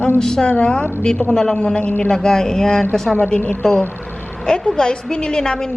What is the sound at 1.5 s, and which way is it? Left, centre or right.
Speech, left.